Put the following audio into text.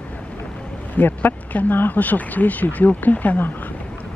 Il n'y a pas de canard aujourd'hui, j'ai vu aucun canard.